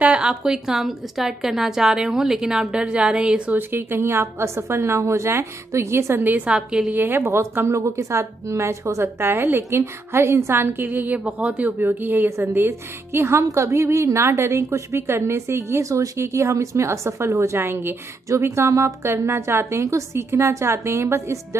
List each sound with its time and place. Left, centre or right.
0.0 s a woman's voice: centre
3.5 s a woman's voice: right
6.2 s speech: right
6.5 s a woman's voice: centre
6.9 s a woman's voice: right
7.6 s a woman's voice: right
9.2 s a woman's voice: right
9.6 s a woman's voice: right
11.8 s a woman's voice: right
12.3 s a woman's voice: right
16.2 s a woman's voice: right